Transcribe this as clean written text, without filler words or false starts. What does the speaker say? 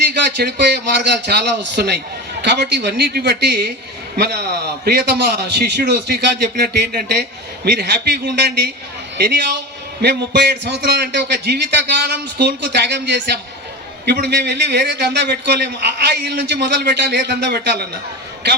ఈజీగా చెడిపోయే మార్గాలు చాలా వస్తున్నాయి. కాబట్టి ఇవన్నిటి బట్టి మన ప్రియతమ శిష్యుడు శ్రీకాంత్ చెప్పినట్టు ఏంటంటే, మీరు హ్యాపీగా ఉండండి. ఎనీహౌ మేము 37 సంవత్సరాలు అంటే ఒక జీవితకాలం స్కూల్కు త్యాగం చేశాం. ఇప్పుడు మేము వెళ్ళి వేరే దందా పెట్టుకోలేము. ఆ ఇల్లు నుంచి మొదలు పెట్టాలి ఏ దందా పెట్టాలన్నా.